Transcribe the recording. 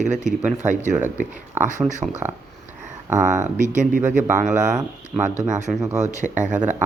গেলে 3.50 রাখবে। আসন সংখ্যা, বিজ্ঞান বিভাগে বাংলা মাধ্যমে আসন সংখ্যা হচ্ছে 1000।